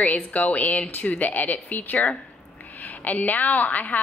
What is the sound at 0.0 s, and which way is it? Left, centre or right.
A woman's voice, left.